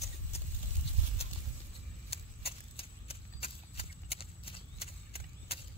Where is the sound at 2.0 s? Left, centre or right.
Left.